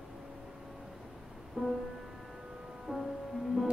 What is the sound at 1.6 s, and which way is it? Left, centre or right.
Music, centre.